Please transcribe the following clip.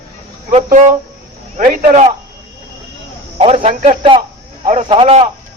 ಇವತ್ತು ರೈತರ ಅವರ ಸಂಕಷ್ಟ, ಅವರ ಸಾಲ.